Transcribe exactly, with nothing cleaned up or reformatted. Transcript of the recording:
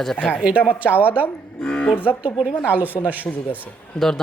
হ্যাঁ, এটা আমার চাওয়া দাম, পর্যাপ্ত পরিমাণ আলোচনার সুযোগ আছে। দরদাম।